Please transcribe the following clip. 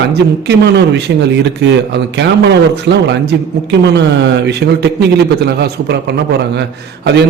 5 முக்கியமான ஒரு விஷயங்கள் இருக்குது. அது கேமரா ஒர்க்ஸ்லாம் ஒரு 5 முக்கியமான விஷயங்கள் டெக்னிக்கலி பார்த்தீங்கன்னாக்கா சூப்பராக பண்ண போகிறாங்க. அது.